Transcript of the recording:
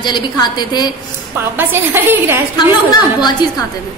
जलेबी खाते थे। पापा से ना एक रेस्टोरेंट हम लोग ना बहुत चीज खाते थे।